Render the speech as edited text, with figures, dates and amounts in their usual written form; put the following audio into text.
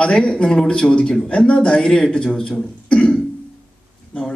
അതേ നിങ്ങളോട് ചോദിക്കുള്ളൂ. എന്നാൽ ധൈര്യമായിട്ട് ചോദിച്ചോളൂ. നമ്മൾ.